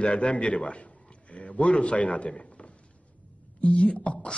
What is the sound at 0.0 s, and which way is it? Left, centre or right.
A man's voice, left.